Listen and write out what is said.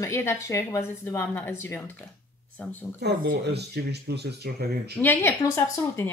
Jednak się chyba zdecydowałam na S9. Samsung Tak, bo S9 Plus jest trochę większy. Nie, nie, Plus absolutnie nie.